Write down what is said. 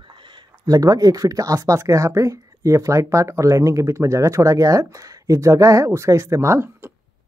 लगभग 1 फीट के आसपास के यहाँ पे ये फ्लाइट पाथ और लैंडिंग के बीच में जगह छोड़ा गया है। इस जगह है उसका इस्तेमाल।